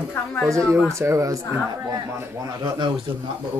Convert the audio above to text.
Was it you terrorising him? One man, one, I don't know who's done that, but.